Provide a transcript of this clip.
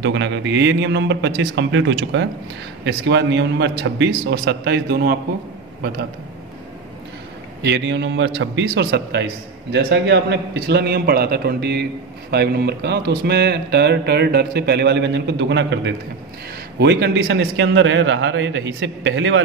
दोगुना कर दिया। ये नियम नंबर 25 कंप्लीट हो चुका है। इसके बाद नियम नंबर 26 और 27 दोनों आपको बताते हैं। ये नियम नंबर 26 और 27, जैसा कि आपने पिछला नियम पढ़ा था 25 नंबर का, तो उसमें टर टर डर से पहले वाले व्यंजन को दुगना कर देते हैं। वही कंडीशन इसके अंदर है, रहा रहे रही से पहले वाले।